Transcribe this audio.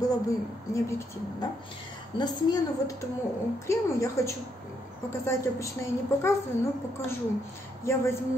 Было бы необъективно, да? На смену вот этому крему я хочу показать, обычно я не показываю, но покажу. Я возьму.